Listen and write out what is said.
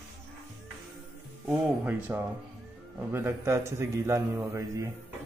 ओ भाई साहब, अबे लगता है अच्छे से गीला नहीं हुआ गाइस ये।